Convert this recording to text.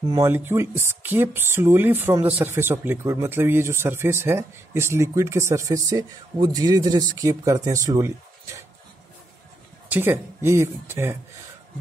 Molecule escape slowly from the surface of liquid, मतलब ये जो सरफेस है इस लिक्विड के सरफेस से वो धीरे धीरे स्केप करते हैं स्लोली, ठीक है, ये है।